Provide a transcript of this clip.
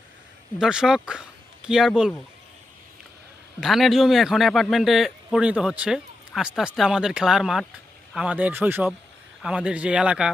দর্শক, কি আর বলবো, ধানের জমি এখন অ্যাপার্টমেন্টে পরিণত হচ্ছে আস্তে আস্তে। আমাদের খেলার মাঠ, আমাদের শৈশব, আমাদের যে এলাকা।